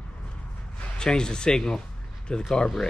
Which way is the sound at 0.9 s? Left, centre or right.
Centre.